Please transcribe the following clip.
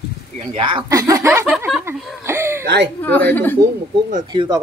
Gần giả. Đây, đưa đây tôi cuốn một cuốn siêu to.